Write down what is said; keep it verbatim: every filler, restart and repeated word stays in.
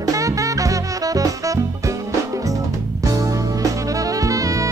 (no speech)